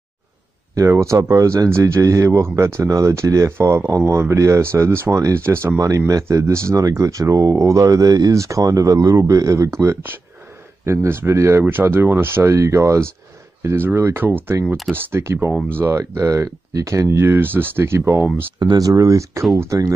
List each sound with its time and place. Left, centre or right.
0.7 s speech: right
5.8 s speech: right
10.9 s speech: right
14.5 s speech: right
14.9 s speech: right
15.8 s speech: right
18.6 s speech: right
18.9 s speech: right